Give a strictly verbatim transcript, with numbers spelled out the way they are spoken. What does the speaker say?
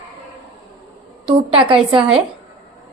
तूप टाकायचं आहे.